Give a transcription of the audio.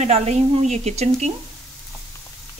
मैं डाल रही हूँ ये किचन किंग।